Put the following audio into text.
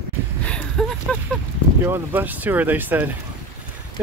Go on the bus tour, they said.